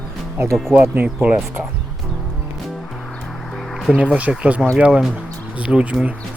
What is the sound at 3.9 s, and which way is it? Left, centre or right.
Speech, right.